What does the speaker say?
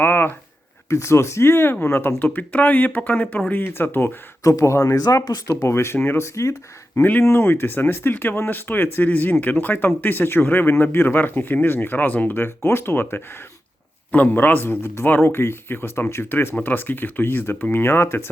А підсос є, вона там то підтраює, поки не прогріється, то поганий запуск, то повищений розхід. Не лінуйтеся, не стільки вони ж стоять, ці резинки. Ну хай там 1000 гривень набір верхніх і нижніх разом буде коштувати. Там раз в 2 роки їх якихось там чи в три, смотря скільки хто їздить, поміняти. Це.